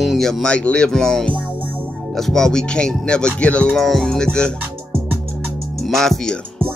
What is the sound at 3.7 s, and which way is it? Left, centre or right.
Speech, centre.